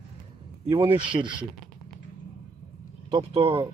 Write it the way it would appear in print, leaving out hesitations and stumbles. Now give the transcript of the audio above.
І вони ширші. Тобто.